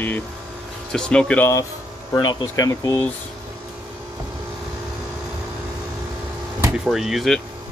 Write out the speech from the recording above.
To smoke it off, burn off those chemicals before you use it.